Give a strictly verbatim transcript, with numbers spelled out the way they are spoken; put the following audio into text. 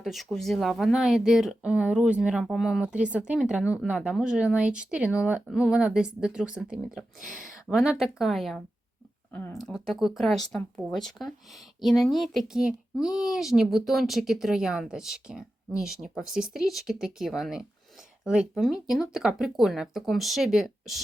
Точку взяла. Вона йде е, розміром, по-моєму, три сантиметри. Ну, надо, може, вона і чотири, но ну, вона десь до трьох сантиметрів. Вона така, вот такой край штамповочка. І на ній такі ніжні бутончики трояндочки. Ніжні по всій стрічці такі вони. Ледь помітні. Ну, така прикольна, в такому шебі.